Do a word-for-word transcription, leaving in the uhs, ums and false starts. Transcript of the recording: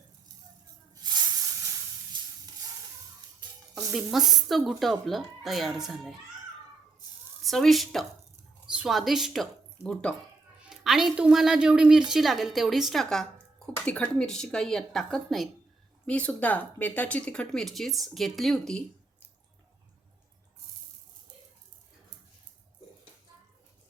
अगदी मस्त घुटं आपलं तयार झालं आहे. चविष्ट स्वादिष्ट घुटं. आणि तुम्हाला जेवढी मिरची लागेल तेवढीच टाका, खूप तिखट मिरची काही यात टाकत नाहीत. मी सुद्धा बेताची तिखट मिरचीच घेतली होती.